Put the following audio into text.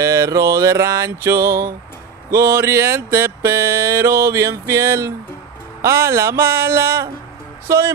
Perro de rancho, corriente pero bien fiel, a la mala soy.